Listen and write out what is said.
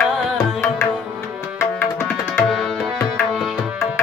গো।